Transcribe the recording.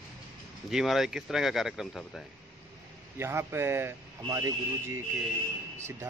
जी महाराज, किस तरह का कार्यक्रम था बताएं। यहाँ पे हमारे गुरुजी के सिद्धा।